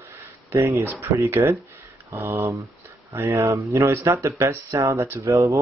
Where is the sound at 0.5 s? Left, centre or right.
Right.